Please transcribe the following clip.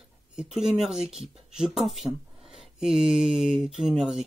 Et toutes les meilleures équipes, je confirme. Et toutes les meilleures équipes.